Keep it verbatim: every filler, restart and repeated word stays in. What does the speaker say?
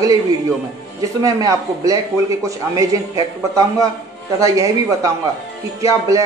अगले वीडियो में, जिसमें मैं आपको ब्लैक होल के कुछ अमेजिंग फैक्ट बताऊंगा तथा यह भी बताऊंगा कि क्या ब्लैक।